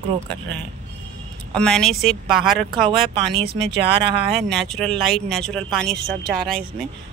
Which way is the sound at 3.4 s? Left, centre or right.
Right.